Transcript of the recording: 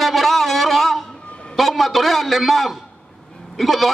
Buraurwa, twauma turi alemavu. Inkuthwa.